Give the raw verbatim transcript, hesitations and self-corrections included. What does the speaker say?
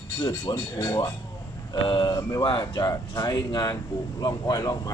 พืชสวนครัว เอ่อไม่ว่าจะใช้งานปลูกร่องอ้อยร่องมัน